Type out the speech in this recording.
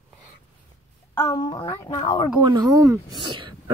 Right now we're going home.